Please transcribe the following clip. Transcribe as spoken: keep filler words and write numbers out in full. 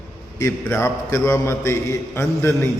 એ પ્રાપ્ત કરવા માટે એ અંધની.